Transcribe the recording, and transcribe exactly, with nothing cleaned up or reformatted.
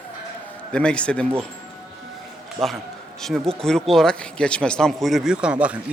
Demek istediğim bu. Bakın. Şimdi bu kuyruklu olarak geçmez. Tam kuyruğu büyük ama bakın.